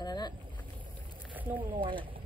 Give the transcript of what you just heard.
นั้นอะ นุ่มนวลอะ